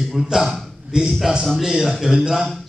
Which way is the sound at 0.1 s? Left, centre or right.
Centre.